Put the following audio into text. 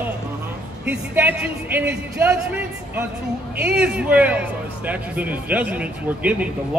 His statutes and his judgments unto Israel. So his statutes and his judgments were given, the law.